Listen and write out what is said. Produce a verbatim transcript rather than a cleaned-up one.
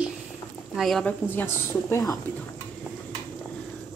Aí ela vai cozinhar super rápido.